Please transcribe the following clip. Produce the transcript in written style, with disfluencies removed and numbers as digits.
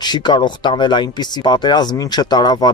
չի կարող տանել այնպիսի պատերազմ, ինչը տարավ։